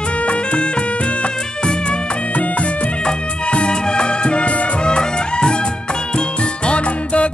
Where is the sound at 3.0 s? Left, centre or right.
Left.